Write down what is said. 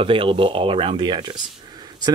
available all around the edges. So